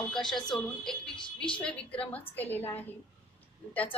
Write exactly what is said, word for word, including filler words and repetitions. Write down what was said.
अवकाशात सोडून एक विश्वविक्रमच केलेला आहे. त्याचा.